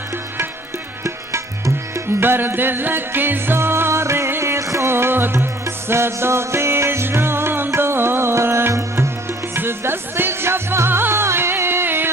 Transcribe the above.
بر دل که زار خود صدا هجران دارم، ز دست جفای.